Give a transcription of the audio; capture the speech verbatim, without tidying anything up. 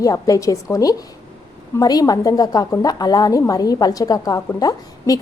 Apply చేసుకొని మరీ మందంగా కాకుండా అలానే మరీ పలచగా కాకుండా మీకు.